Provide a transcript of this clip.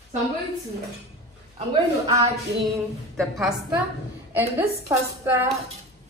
So I'm going to add in the pasta, and this pasta